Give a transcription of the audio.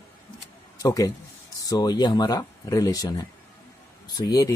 Okay, सो ये हमारा relation है। सो ये।